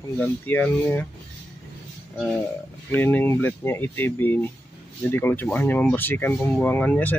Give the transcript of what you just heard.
Penggantiannya cleaning blade-nya ITB ini. Jadi kalau cuma hanya membersihkan pembuangannya, saya